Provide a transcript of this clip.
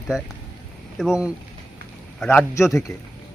এবং রাজ্য থেকে।